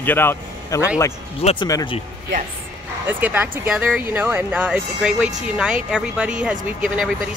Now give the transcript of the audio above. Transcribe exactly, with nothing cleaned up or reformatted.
Get out and Right. let, like let some energy. Yes. Let's get back together, you know, and uh, it's a great way to unite everybody as we've given everybody.